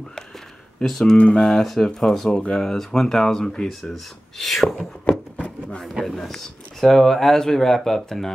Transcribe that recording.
It's a massive puzzle, guys. 1,000 pieces. My goodness. So as we wrap up the night,